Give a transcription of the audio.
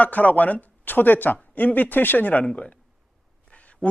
허락하라고 하는 초대장, invitation이라는 거예요.